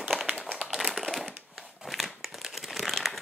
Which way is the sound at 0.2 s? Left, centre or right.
Centre.